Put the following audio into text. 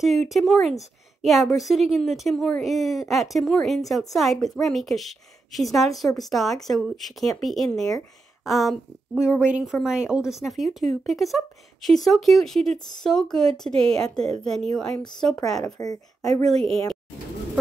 to Tim Hortons. Yeah, we're sitting in the Tim Hortons at Tim Hortons outside with Remy because she's not a service dog, so she can't be in there. We were waiting for my oldest nephew to pick us up. She's so cute. She did so good today at the venue. I'm so proud of her. I really am.